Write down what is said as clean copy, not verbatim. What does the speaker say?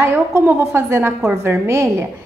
Como eu vou fazer na cor vermelha,